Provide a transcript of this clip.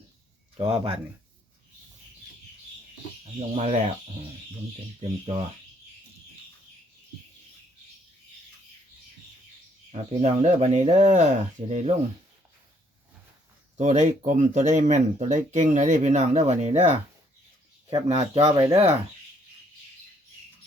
จอบัดนี่ ลงมาแล้ว ลงเต็มเต็มจอ พี่น้องเด้อบัดนี้เด้อสิได้ลง ตัวได้กลมตัวได้แม่นตัวได้เก่งนะเด้อพี่น้องเด้อบัดนี้เด้อ แคปหน้าจอไปเด้อ